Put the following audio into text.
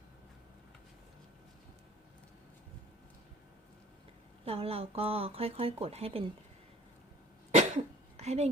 แล้วเราก็ค่อยๆกดให้เป็น